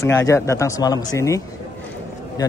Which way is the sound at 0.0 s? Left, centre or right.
Centre.